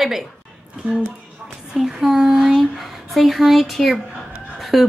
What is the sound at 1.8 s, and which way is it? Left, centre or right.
A woman's voice, centre.